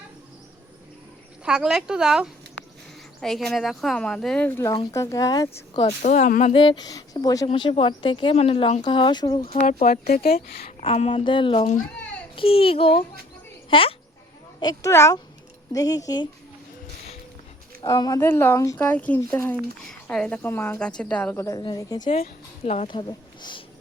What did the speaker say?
থাকলে একটু দাও। এখানে দেখো আমাদের লঙ্কা গাছ কত। আমাদের বৈশাখ মাসের পর থেকে, মানে লঙ্কা হওয়া শুরু হওয়ার পর থেকে আমাদের লঙ্কা কি গো, হ্যাঁ একটু রাও দেখি কি, আমাদের লঙ্কা কিনতে হয়নি। আর এই দেখো মা গাছের ডালগুলো এনে রেখেছে, লাগাতে হবে।